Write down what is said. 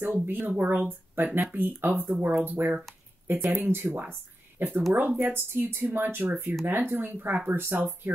Still be in the world, but not be of the world where it's getting to us. If the world gets to you too much, or if you're not doing proper self-care,